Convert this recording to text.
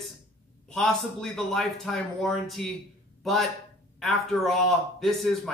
Possibly the lifetime warranty, but after all, this is my